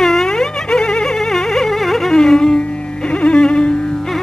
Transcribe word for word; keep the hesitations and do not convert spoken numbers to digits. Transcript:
(no speech)